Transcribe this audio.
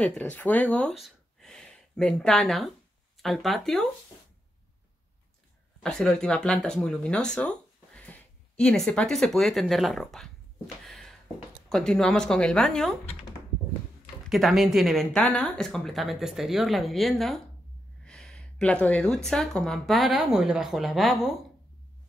De tres fuegos, ventana al patio. Al ser la última planta es muy luminoso y en ese patio se puede tender la ropa. Continuamos con el baño, que también tiene ventana, es completamente exterior la vivienda. Plato de ducha con mampara, mueble bajo lavabo.